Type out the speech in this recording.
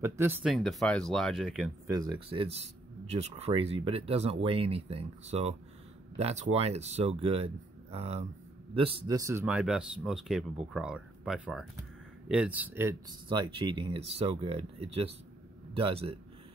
But this thing defies logic and physics. It's just crazy, but it doesn't weigh anything. So that's why it's so good. This is my best, most capable crawler by far. It's like cheating. It's so good. It just does it.